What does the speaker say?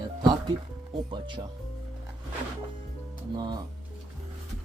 Етапі. Опача. На.